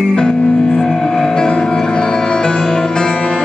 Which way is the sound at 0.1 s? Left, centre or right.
Centre.